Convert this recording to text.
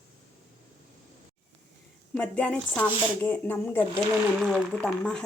ಮಧ್ಯಾಹ್ನದ ಸಾಂಬಾರಿಗೆ ನಮ್ಮ ಗದ್ದೆಲೇ ನೆನ್ನೆ ಹೋಗ್ಬಿಟ್ಟು ಅಮ್ಮ.